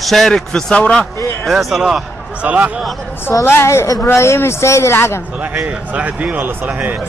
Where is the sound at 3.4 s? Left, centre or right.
Left.